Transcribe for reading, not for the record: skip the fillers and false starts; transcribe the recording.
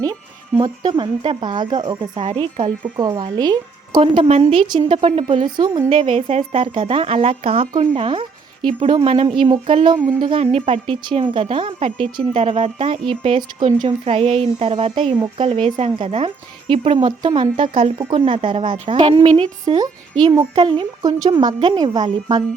మొత్తం అంతా బాగా ఒకసారి కలుపుకోవాలి. కొంతమంది చింతపండు పులుసు ముందే వేసేస్తారు కదా, అలా కాకుండా ఇప్పుడు మనం ఈ ముక్కల్లో ముందుగా అన్నీ పట్టించాం కదా, పట్టించిన తర్వాత ఈ పేస్ట్ కొంచెం ఫ్రై అయిన తర్వాత ఈ ముక్కలు వేసాం కదా. ఇప్పుడు మొత్తం అంతా కలుపుకున్న తర్వాత 10 మినిట్స్ ఈ ముక్కల్ని కొంచెం మగ్గనివ్వాలి.